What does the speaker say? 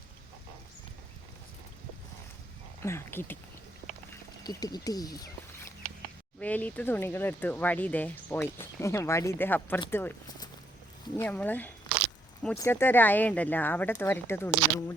ആ കിട്ടി കിട്ടി കിട്ടി. വേലിത്തെ തുണികളെടുത്ത് വടിതേ പോയി, വടിതേ അപ്പുറത്ത് പോയി. ഇനി നമ്മളെ മുറ്റത്തൊരായുണ്ടല്ലോ, അവിടെ തോരട്ട തുണികളും കൂടി.